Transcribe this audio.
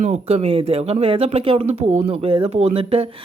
നോക്കുക വേദ. കാരണം വേദ അപ്പോഴേക്കും അവിടുന്ന് പോന്നു. വേദ പോന്നിട്ട്.